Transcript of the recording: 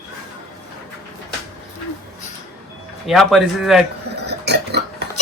या परिस्थितीत आहेत.